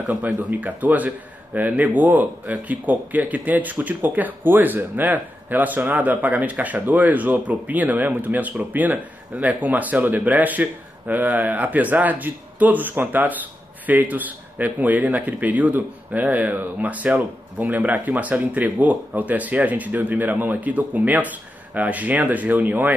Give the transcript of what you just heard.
Campanha de 2014, negou que tenha discutido qualquer coisa, né, relacionada a pagamento de Caixa 2 ou propina, né, muito menos propina, né, com Marcelo Odebrecht, apesar de todos os contatos feitos com ele naquele período, né? O Marcelo, vamos lembrar aqui, o Marcelo entregou ao TSE, a gente deu em primeira mão aqui, documentos, agendas de reuniões.